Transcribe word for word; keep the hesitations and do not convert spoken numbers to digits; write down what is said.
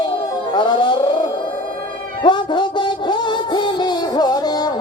আর আর আর। বন্ধু দেখেছিলি ভোরে।